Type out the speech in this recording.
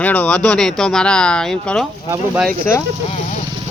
હેડો, વાંધો નહીં. તો મારા એમ કરો, આપણું બાઇક છે.